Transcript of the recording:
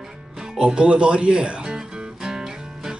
Or Boulevardier.